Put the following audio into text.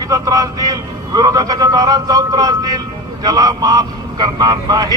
त्रास देईल, विरोधकाच्या दारात जाऊन त्रास देईल, त्याला माफ करणार नाही.